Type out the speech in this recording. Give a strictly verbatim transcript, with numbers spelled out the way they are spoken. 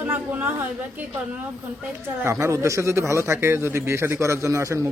না গুণা হয় বা কি কর্ম এখন পেট চালাইতে। আপনার উদ্দেশ্য যদি ভালো থাকে, যদি বিয়ে শাদী করার জন্য আসেন।